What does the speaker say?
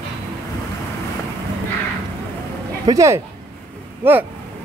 PJ, look.